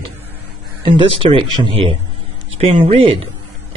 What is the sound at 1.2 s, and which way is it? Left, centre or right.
Speech, right.